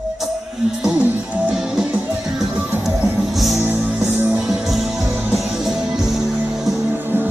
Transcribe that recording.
You move.